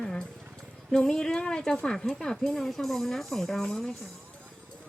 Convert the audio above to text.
หนูมีเรื่องอะไรจะฝากให้กับพี่น้องชาวบางนาของเราบ้างไหมคะ?